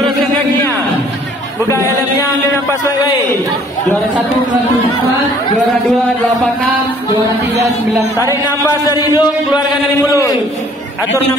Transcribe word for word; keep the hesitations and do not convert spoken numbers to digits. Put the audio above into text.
Luruskan kakinya. Buka helmnya, ambil nafas baik-baik. Juara satu sembilan tujuh empat, juara dua delapan enam, juara tiga sembilan. Tarik nafas dari hidung, keluarkan dari mulut. Atur nafas.